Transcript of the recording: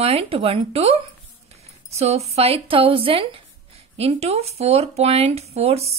0.12. So 5000 into 4.4.